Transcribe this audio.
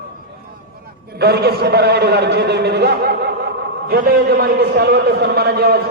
గరికె సుబ్బరాయుడు గారి చేతుల మీదుగా జత యజమానికి సెలవుతో సన్మానం చేయవలసి.